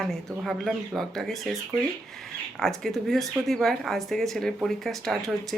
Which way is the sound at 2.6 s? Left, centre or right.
Centre.